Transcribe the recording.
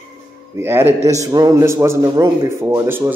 We added this room. This wasn't a room before. This was